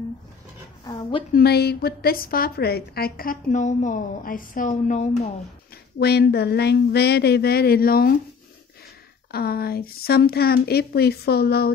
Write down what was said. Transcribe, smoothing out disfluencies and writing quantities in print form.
With me, with this fabric, I cut normal, I sew normal. When the length very, very long, sometimes if we follow.